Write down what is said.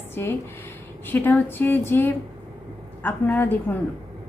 সেটা হচ্ছে যে আপনারা দেখুন,